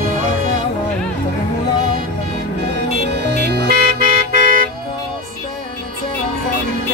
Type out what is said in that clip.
תרימו לה, תרימו.